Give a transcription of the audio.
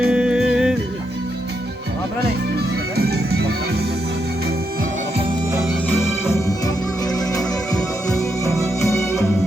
Ha böyle istiyorum işte.